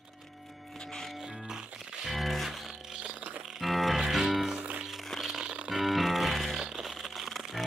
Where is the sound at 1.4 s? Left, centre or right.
Centre.